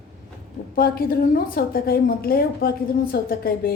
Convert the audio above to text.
ಉಪ್ಪು ಹಾಕಿದ್ರೂ ಸೌತೆಕಾಯಿ, ಮೊದಲೇ ಉಪ್ಪು ಹಾಕಿದ್ರೂ ಸೌತೆಕಾಯಿ.